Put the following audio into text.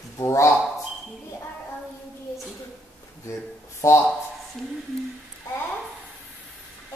Brought. Brought. Good. Fought. F.